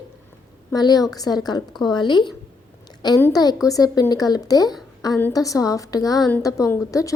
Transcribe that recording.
మళ్ళీ ఒకసారి కలుపుకోవాలి. ఎంత ఎక్కువసేపు పిండి కలిపితే అంత సాఫ్ట్గా అంత పొంగుతూ.